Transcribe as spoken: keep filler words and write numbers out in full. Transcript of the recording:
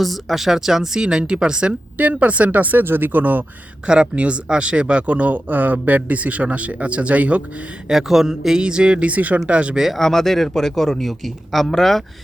আসার চান্সই ninety percent, ten percent আছে যদি কোনো খারাপ নিউজ আসে বা কোনো ব্যাড ডিসিশন আসে। আচ্ছা, যাই হোক, এখন এই যে ডিসিশনটা আসবে, আমাদের এরপরে করণীয় কি? আমরা